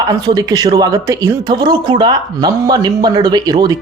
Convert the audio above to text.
ಅನ್ಸೋದಿಕ್ಕೆ ಶುರುವಾಗುತ್ತೆ. ಇಂಥವರು ಕೂಡ ನಮ್ಮ ನಿಮ್ಮ ನಡುವೆ ಇರೋದಿಕ್ಕೆ.